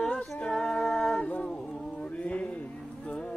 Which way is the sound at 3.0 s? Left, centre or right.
Centre.